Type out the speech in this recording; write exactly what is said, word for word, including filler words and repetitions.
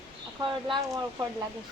આ ખડ લાગ વાળું ખડ લાગે છે.